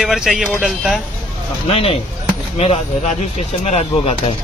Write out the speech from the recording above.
Flavour चाहिए वो डलता है? नहीं, इसमें राजू स्पेशल में राजभोग आता है।